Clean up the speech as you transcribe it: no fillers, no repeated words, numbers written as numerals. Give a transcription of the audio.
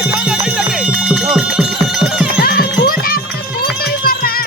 ஜோரா கை தட்டு.